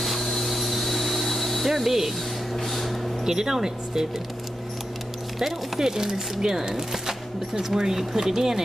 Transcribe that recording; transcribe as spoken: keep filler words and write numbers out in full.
They're big. Get it on it, stupid. They don't fit in this gun because where you put it in.